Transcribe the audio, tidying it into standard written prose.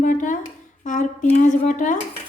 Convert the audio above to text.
বাটা আর পেঁয়াজ বাটা।